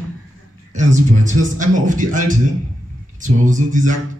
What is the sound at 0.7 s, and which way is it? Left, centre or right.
A man's voice, right.